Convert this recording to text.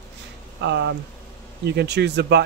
You can choose the button.